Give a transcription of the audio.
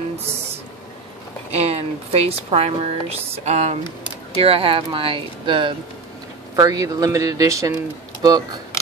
And face primers. Here I have the Fergie, the limited edition book.